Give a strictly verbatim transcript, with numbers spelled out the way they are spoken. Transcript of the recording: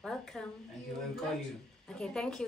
Welcome. Thank you. I'll call you. Okay, thank you.